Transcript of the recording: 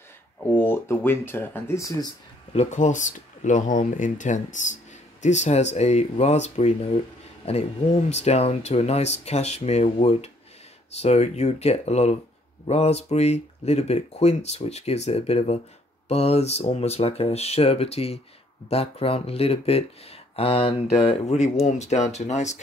or the winter. And this is Lacoste L'Homme Intense. This has a raspberry note and it warms down to a nice cashmere wood. So you'd get a lot of raspberry, a little bit of quince, which gives it a bit of a buzz, almost like a sherbety background a little bit, and it really warms down to nice.